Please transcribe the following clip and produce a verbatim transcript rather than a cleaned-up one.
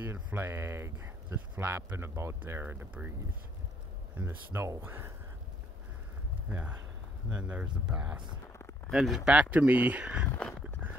Flag just flapping about there in the breeze, in the snow. Yeah, and then there's the path. And it's back to me.